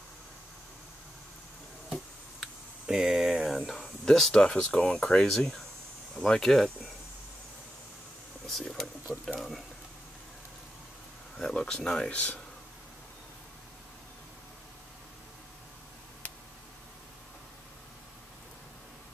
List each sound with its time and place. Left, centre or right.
2.9 s a sound: centre
4.0 s speech: centre
8.5 s speech: centre
9.1 s speech: centre
11.3 s speech: centre
12.1 s speech: left